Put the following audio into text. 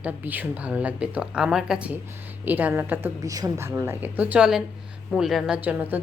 ভীষণ ভালো লাগবে। তো আমার কাছে এই রান্নাটা তো ভীষণ ভালো লাগে। তো চলেন মূল রান্নার জন্য তো।